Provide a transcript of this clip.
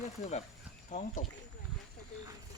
ก็คือแบบท้องตก